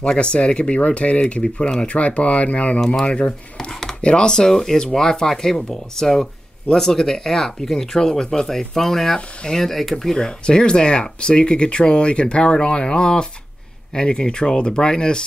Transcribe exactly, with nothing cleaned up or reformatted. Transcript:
Like I said, it can be rotated, it can be put on a tripod, mounted on a monitor. It also is Wi-Fi capable. So let's look at the app. You can control it with both a phone app and a computer app. So here's the app. So you can control, you can power it on and off, and you can control the brightness.